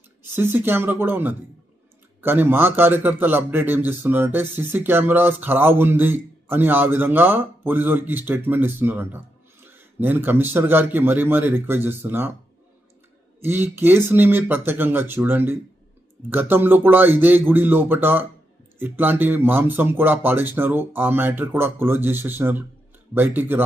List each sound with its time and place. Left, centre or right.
0.2 s a man's voice: centre
13.4 s a man's voice: centre